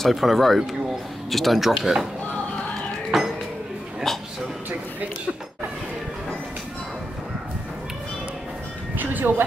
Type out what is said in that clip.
Soap on a rope, just don't drop it. Yeah, so take a pitch. Choose your weapon.